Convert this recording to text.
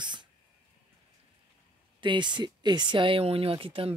Tem esse aeônio aqui também.